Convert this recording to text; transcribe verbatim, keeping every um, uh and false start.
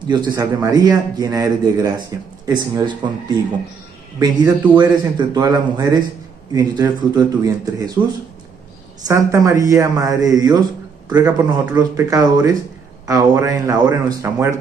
Dios te salve María, llena eres de gracia, el Señor es contigo. Bendita tú eres entre todas las mujeres, y bendito es el fruto de tu vientre Jesús. Santa María, Madre de Dios, ruega por nosotros los pecadores, ahora en la hora de nuestra muerte.